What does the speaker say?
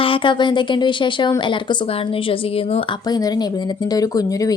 അപ്പോൾ എന്തൊക്കെയുണ്ട് വിശേഷം? എല്ലാവർക്കും സുഖമാണെന്ന് വിശ്വസിക്കുന്നു. അപ്പോൾ ഇന്നൊരു നബിദിനത്തിന്റെ ഒരു കുഞ്ഞൊരു